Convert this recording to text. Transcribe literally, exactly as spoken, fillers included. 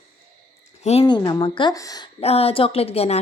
ഇനി നമുക്ക് chocolate ganache.